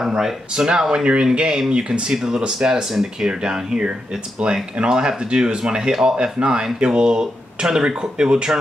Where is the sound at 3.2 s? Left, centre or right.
Right.